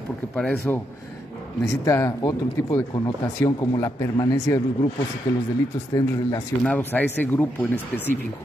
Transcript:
Porque para eso necesita otro tipo de connotación como la permanencia de los grupos y que los delitos estén relacionados a ese grupo en específico.